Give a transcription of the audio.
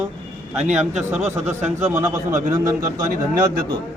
आणि आमच्या सर्व सदस्यांचं मनापासून अभिनंदन करतो आणि धन्यवाद देतो.